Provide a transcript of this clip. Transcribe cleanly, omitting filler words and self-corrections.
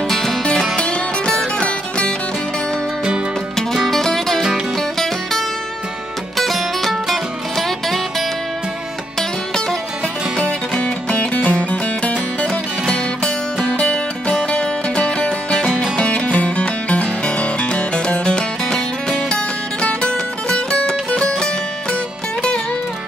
(no speech)